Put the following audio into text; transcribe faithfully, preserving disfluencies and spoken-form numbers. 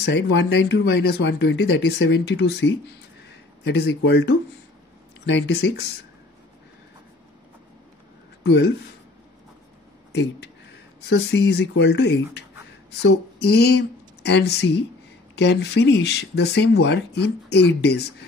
Side one ninety-two minus one twenty, that is seventy-two C, that is equal to ninety-six, twelve, eight. So C is equal to eight. So A and C can finish the same work in eight days.